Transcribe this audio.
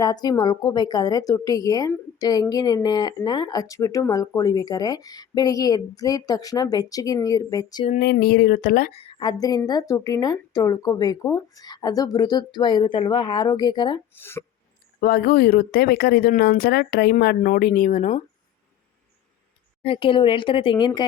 ರಾತ್ರಿ ಮಲ್ಕೋಬೇಕಾದ್ರೆ ತುಟಿಗೆ ತೆಂಗಿನೆಣ್ಣೆನ ಹಚ್ಬಿಟ್ಟು ಮಲ್ಕೊಳ್ಳಿ ಬೇಕಾದ್ರೆ. ಬೆಳಿಗ್ಗೆ ಎದ್ದಿದ ತಕ್ಷಣ ಬೆಚ್ಚನೆ ನೀರಿರುತ್ತಲ್ಲ, ಅದರಿಂದ ತುಟಿನ ತೊಳ್ಕೊಬೇಕು. ಅದು ಮೃದುತ್ವ ಇರುತ್ತಲ್ವ, ಆರೋಗ್ಯಕರವಾಗಿಯೂ ಇರುತ್ತೆ. ಬೇಕಾದ್ರೆ ಇದನ್ನು ಒಂದ್ಸಲ ಟ್ರೈ ಮಾಡಿ ನೋಡಿ ನೀವೂ. ಕೆಲವ್ರು ಹೇಳ್ತಾರೆ ತೆಂಗಿನಕಾಯಿ.